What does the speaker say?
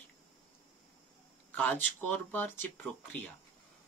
কাজ করবার যে প্রক্রিয়া।